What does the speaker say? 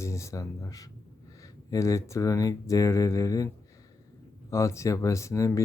İnsanlar. Elektronik devrelerin altyapısını.